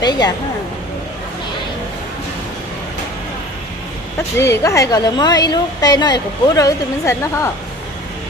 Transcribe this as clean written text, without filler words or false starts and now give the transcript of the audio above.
Bây giờ ha. Cái gì có hay gọi là mới lúc tay nó cũng bố rồi tụi mình xanh nó hả?